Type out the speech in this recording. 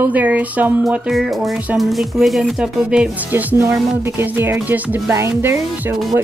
There is some water or some liquid on top of it. It's just normal because they are just the binder. So what